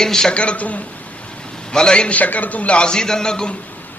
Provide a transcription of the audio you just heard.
ஷக்கர்தும் வலைன் ஷக்கர்தும் லஅஸீதன்னகும்.